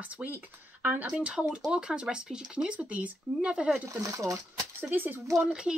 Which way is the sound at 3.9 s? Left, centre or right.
Right.